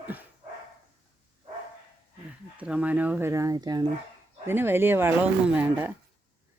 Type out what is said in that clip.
എത്ര മനോഹരമായിട്ടാണ്. ഇതിന് വലിയ വളമൊന്നും വേണ്ട.